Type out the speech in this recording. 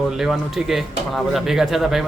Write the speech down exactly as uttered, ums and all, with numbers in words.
લેવાનું ઠીક છે, પણ આ બધા ભેગા થયા હતા ભાઈ.